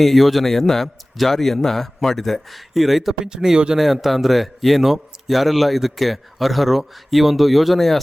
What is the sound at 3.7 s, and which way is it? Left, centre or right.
A man's voice, centre.